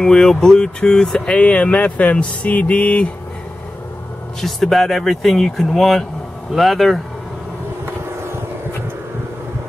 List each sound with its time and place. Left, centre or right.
0.0 s speech: centre
4.4 s speech: centre